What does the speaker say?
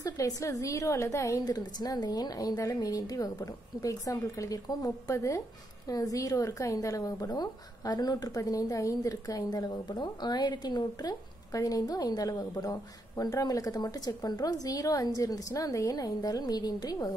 பிளேஸில் 0 அல்லது 5 இருந்துச்சுன்னா அந்த எண் 5ஆல் மீதியின்றி வகுப்படும். இப்போ எக்ஸாம்பிளுக்கு எழுதியிருக்கோம். 30 0 இருக்குது 5ஆல் வகுப்படும், 615 5 இருக்குது 5ஆல் வகுப்படும், 1115 5ஆல் வகுப்படும். ஒன்றாம் இலக்கத்தை மட்டும் செக் பண்ணுறோம். 0 5 இருந்துச்சுன்னா அந்த எண் 5ஆல் மீதியின்றி வகுப்படும்.